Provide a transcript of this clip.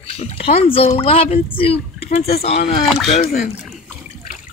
Rapunzel? What happened to Princess Anna and Frozen?